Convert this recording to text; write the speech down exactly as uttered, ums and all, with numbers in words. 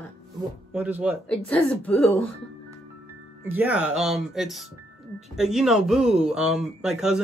What is what? It says Boo. Yeah, um, it's, you know, Boo, um, my cousin.